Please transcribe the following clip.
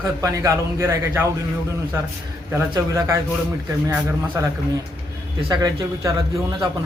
खत पाणी घालून गिरायकाच्या आवडीनिवडीनुसार त्याला चवीला काय थोडं मीठ कमी आहे, अगर मसाला कमी आहे, ते सगळ्यांच्या विचारात घेऊनच आपण.